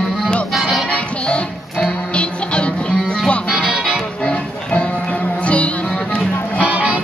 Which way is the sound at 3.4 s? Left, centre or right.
Centre.